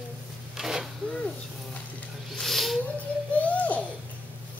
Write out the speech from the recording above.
So we cut this in half. Too big.